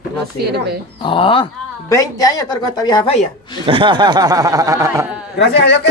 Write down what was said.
No sirve. Ah. 20 años estar con esta vieja fea. Gracias a Dios que